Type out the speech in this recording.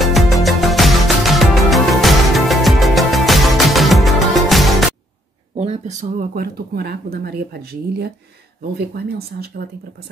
Olá pessoal, agora eu tô com o oráculo da Maria Padilha. Vamos ver qual é a mensagem que ela tem para passar.